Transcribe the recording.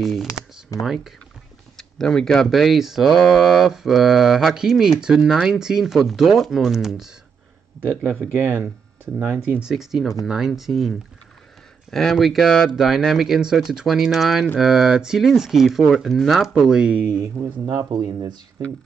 It's Mike. Then we got base of Hakimi to 19 for Dortmund. Detlef again to 19, 16 of 19. And we got dynamic insert to 29. Zielinski for Napoli. Who is Napoli in this? You think?